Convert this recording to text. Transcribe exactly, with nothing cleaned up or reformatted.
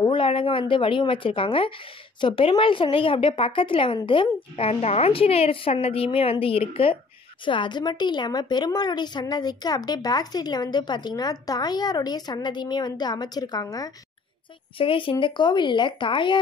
அவ்வளோ அழகாக வந்து வடிவமைச்சிருக்காங்க. ஸோ பெருமாள் சன்னதிக்கு அப்படியே பக்கத்தில் வந்து அந்த ஆஞ்சநேயர் சன்னதியுமே வந்து இருக்குது. ஸோ அது மட்டும் இல்லாமல் பெருமாளுடைய சன்னதிக்கு அப்படியே பேக் சைடில் வந்து பார்த்திங்கன்னா தாயாருடைய சன்னதியுமே வந்து அமைச்சிருக்காங்க. ஸோ கைஸ், இந்த கோவிலில் தாயார்.